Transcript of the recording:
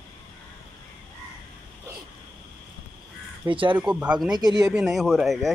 बेचारे को भागने के लिए भी नहीं हो रहा है।